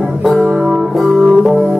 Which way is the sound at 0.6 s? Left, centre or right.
Centre.